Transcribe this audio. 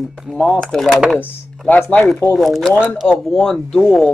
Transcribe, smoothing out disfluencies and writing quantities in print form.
monsters out of this. Last night we pulled a 1-of-1 dual.